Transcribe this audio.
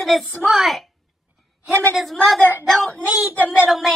Is smart. Him and his mother don't need the middleman.